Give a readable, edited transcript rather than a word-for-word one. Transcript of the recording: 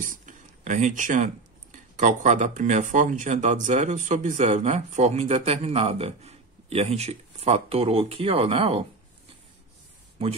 A gente tinha calculado a primeira forma, tinha dado 0 sobre 0, né? Forma indeterminada. E a gente fatorou aqui, ó, né? Ó,